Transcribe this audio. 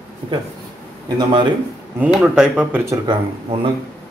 Okay, இந்த மாதிரி மூணு டைப்பாக பிரிச்சிருக்காங்க. ஒன்று